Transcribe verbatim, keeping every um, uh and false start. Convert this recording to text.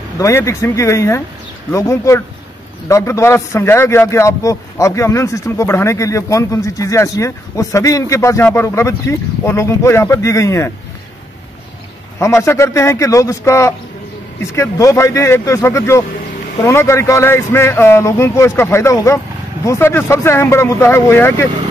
दवाइयाँ तकसीम की गई हैं। लोगों को डॉक्टर द्वारा समझाया गया कि आपको आपके इम्यून सिस्टम को बढ़ाने के लिए कौन कौन सी चीज़ें ऐसी हैं, वो सभी इनके पास यहाँ पर उपलब्ध थी और लोगों को यहाँ पर दी गई हैं। हम आशा करते हैं कि लोग इसका इसके दो फायदे हैं। एक तो इस वक्त जो कोरोना का रिकॉल है, इसमें लोगों को इसका फायदा होगा। दूसरा जो सबसे अहम बड़ा मुद्दा है वो यह है कि।